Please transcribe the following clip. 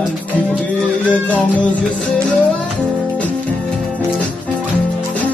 Qui brille dans nos yeux, c'est Noël.